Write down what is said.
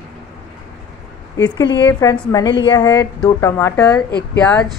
इसके लिए फ्रेंड्स मैंने लिया है 2 टमाटर, 1 प्याज,